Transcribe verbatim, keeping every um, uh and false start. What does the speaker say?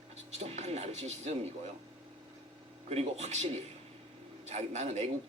아주 지독한 나르시시즘이고요. 그리고 확실히해요. 자기, 나는 애국.